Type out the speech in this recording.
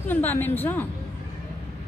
Moun pa menm jan.